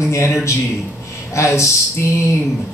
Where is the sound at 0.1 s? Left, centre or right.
Left.